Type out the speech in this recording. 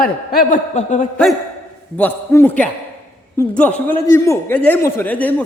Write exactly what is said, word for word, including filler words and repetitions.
এই বস বস বস এই বস মুখে দশ বেলা দি মুখ এই যে মোসরে যে।